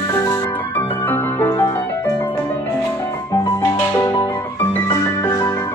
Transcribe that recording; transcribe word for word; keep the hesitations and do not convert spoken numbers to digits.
(no speech)